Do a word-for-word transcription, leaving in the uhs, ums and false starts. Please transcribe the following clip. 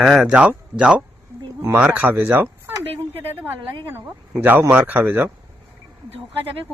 হ্যাঁ যাও যাও, মার খাবে যাও। বেগুন খেতে এত ভালো লাগে কেন গো? যাও, মার খাবে যাও। ঢোকা যাবে।